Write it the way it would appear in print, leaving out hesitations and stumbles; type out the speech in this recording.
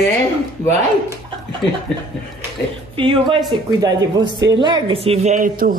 É, vai. Filho, vai se cuidar de você. Larga esse velho.